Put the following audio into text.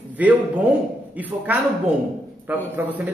Ver o bom e focar no bom, para você.